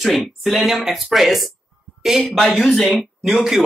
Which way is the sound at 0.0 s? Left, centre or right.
Centre.